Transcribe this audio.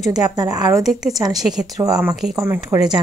যদি আপনারা আরও দেখতে চান সেক্ষেত্রেও আমাকে কমেন্ট করে জানাবেন।